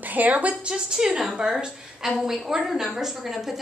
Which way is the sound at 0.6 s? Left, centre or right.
Centre.